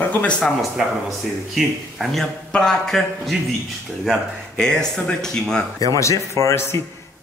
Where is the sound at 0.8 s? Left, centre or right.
Centre.